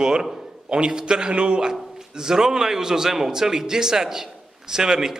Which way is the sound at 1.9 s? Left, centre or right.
Centre.